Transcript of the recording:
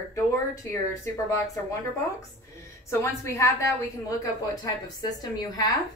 Door to your Superbox or Wunderbox. So once we have that, we can look up what type of system you have.